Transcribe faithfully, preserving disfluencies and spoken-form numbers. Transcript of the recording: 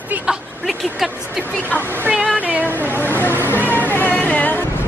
Blicky got.